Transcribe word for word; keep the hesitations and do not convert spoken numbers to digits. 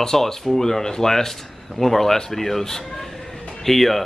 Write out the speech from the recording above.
I saw his four-wheeler on his last, one of our last videos. He uh,